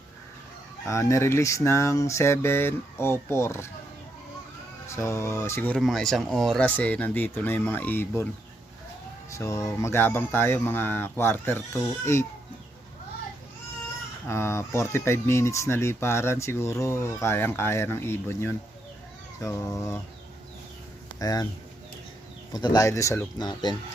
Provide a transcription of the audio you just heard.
Nirelease ng 7:04. So siguro mga isang oras eh nandito na yung mga ibon. So mag-abang tayo mga 7:45. 45 minutes na liparan siguro kayang-kaya ng ibon yun. So ayan. Punta tayo doon sa loop natin.